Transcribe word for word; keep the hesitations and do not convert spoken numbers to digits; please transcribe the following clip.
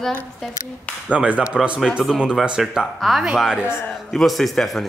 Stephanie. Não, mas da próxima aí todo mundo vai acertar. Amém. Várias. E você, Stephanie?